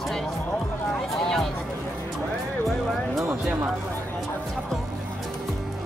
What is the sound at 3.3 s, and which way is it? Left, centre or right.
Speech, right.